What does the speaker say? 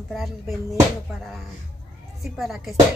Comprar el veneno para, sí, para que esté.